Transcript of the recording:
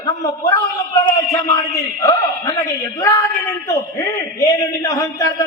ನಮ್ಮ ಪುರವನ್ನು ಪ್ರವೇಶ ಮಾಡಿದಿರಿ. ನನಗೆ ಎದುರಾಗಿ ನಿಂತು ಏನು ನಿನ್ನ ಅಹಂಕಾರದ.